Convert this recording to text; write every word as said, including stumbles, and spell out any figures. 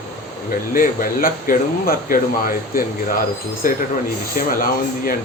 వెళ్ళే వెళ్ళక్కెడుం వర్కెడుం ఆయత్తు ఎన్గిరారు. చూసేటటువంటి ఈ విషయం ఎలా ఉంది అంటే.